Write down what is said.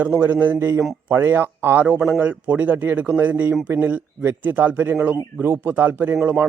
ഉയർന്നുവരുന്നതിന്റെയും പഴയ ആരോപണങ്ങൾ പൊടി തട്ടിയെടുക്കുന്നതിന്റെയും പിന്നിൽ വ്യക്തി താൽപ്പര്യങ്ങളും ഗ്രൂപ്പ് താൽപ്പര്യങ്ങളുമാണ്.